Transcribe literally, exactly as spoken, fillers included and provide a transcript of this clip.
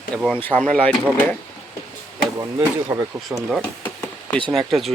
এবং সামনে লাইট হবে এবং মিউজিক হবে খুব সুন্দর। পিছনে একটা।